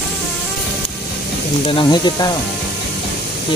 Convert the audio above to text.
Ganda ng hikit ha.